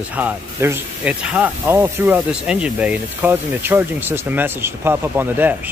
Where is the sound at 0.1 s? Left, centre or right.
Centre.